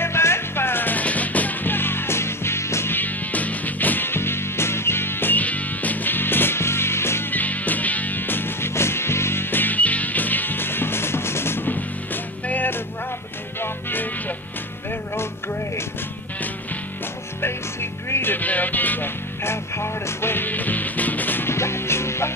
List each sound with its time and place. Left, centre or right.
0.0 s music: left
2.9 s music: left
5.4 s music: left
7.2 s music: left
11.7 s music: left
18.1 s music: left
18.4 s music: left
19.4 s music: left
21.5 s music: left